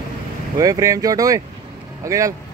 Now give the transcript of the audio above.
اوئے فریم چوٹ اوئے، اگے چل۔